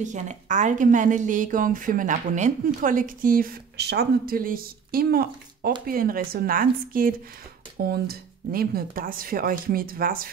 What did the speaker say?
Eine allgemeine Legung für mein Abonnentenkollektiv. Schaut natürlich immer, ob ihr in Resonanz geht und nehmt nur das für euch mit, was